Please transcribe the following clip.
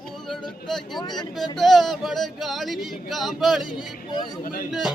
பூதெடுத்த என்ன பெற்ற வடகாளினி காம்பளி போதும்.